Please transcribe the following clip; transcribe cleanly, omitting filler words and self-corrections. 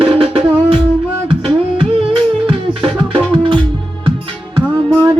আছে সময় আমার।